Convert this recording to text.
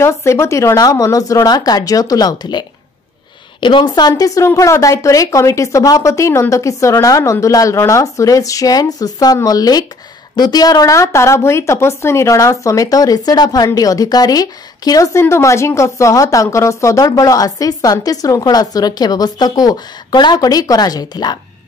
ସେବତୀ ରଣା, ମନୋଜ ରଣା କାର୍ଯ୍ୟ ତୁଲାଉଥିଲେ ଏବଂ ଶାନ୍ତି ଶୃଙ୍ଖଳା ଦାୟିତ୍ୱରେ କମିଟି ସଭାପତି ନନ୍ଦକିଶୋର ରଣା, ନନ୍ଦୁଲାଲ ରଣା, ସୁରେଶ ସେନ, ସୁଶାନ୍ତ ମଲ୍ଲିକ, ଦ୍ୱିତୀୟ ରଣା, ତାରାଭୋଇ, ତପସ୍ୱିନୀ ରଣା ସମେତ ରିଷିଡା ଫାଣ୍ଡି ଅଧିକାରୀ କ୍ଷୀରସିନ୍ଧୁ ମାଝୀଙ୍କ ସହ ତାଙ୍କର ସଦଳବଳ ଆସି ଶାନ୍ତି ଶୃଙ୍ଖଳା ସୁରକ୍ଷା ବ୍ୟବସ୍ଥାକୁ କଡ଼ାକଡ଼ି କରାଯାଇଥିଲା।